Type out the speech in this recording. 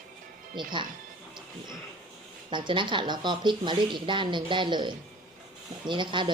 นี่ค่ะ หลังจากนั้นค่ะเราก็พลิกมารีดอีกด้านหนึ่งได้เลย แบบนี้นะคะ